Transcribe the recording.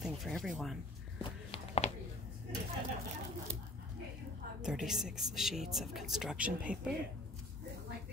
For everyone. 36 sheets of construction paper.